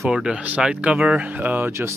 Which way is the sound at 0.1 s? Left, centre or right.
Centre.